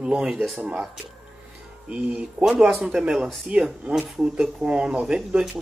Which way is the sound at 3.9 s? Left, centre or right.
Centre.